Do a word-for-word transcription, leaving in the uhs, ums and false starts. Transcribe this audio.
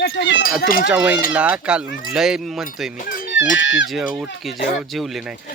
तुमच्या वहिनीला काल लय म्हणतोय मी, उठ की जेव, उठ की जेव, जेवले नाही.